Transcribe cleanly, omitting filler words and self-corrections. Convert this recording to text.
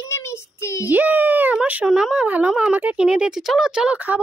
মিষ্টি। ইয়ে, আমার সোনা মা, ভালো মা আমাকে কিনে দিয়েছে। চলো চলো খাবো।